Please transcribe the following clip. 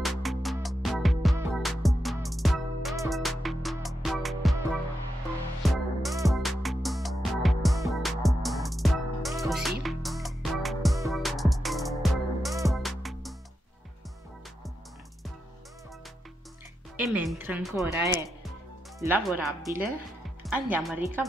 Così. E mentre ancora è lavorabile andiamo a ricavare.